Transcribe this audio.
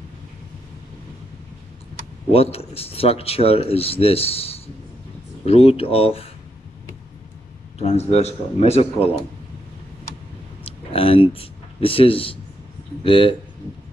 What structure is this? Root of transverse mesocolon. And this is the